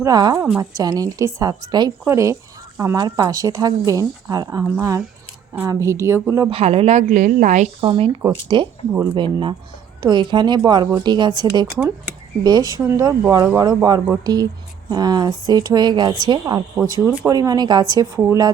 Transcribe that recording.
আমার চ্যানেলটি সাবস্ক্রাইব করে আমার পাশে থাকবেন, আর আমার ভিডিওগুলো ভালো লাগলে লাইক কমেন্ট করতে ভুলবেন না। তো এখানে বরবটি গাছে দেখুন বেশ সুন্দর বড় বড় বরবটি সেট হয়ে গেছে, আর প্রচুর পরিমাণে গাছে ফুল।